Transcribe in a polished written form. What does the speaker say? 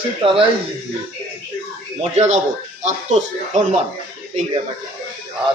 তারাই জিতবে। মর্যাদাবোধ, আত্মসম্মান, এই ব্যাপারটা। আর।